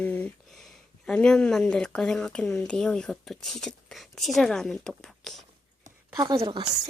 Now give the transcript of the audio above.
라면 만들까 생각했는데요. 이것도 치즈 라면 떡볶이. 파가 들어갔어요.